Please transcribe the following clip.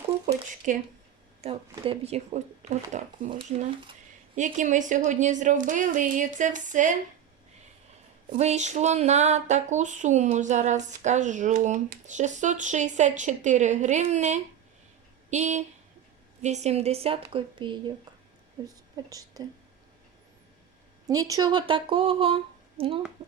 Покупочки. Так, де б їх отак можна. Які ми сьогодні зробили, і це все вийшло на таку суму, зараз скажу. 664 гривни і 80 копійок. Ось, бачите. Нічого такого, ну,